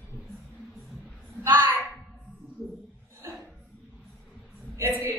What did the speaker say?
Bye. It's